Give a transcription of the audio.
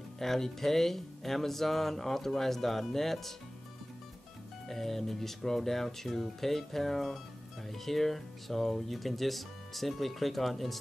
Alipay, Amazon, Authorize.net, and if you scroll down to PayPal right here, so you can just simply click on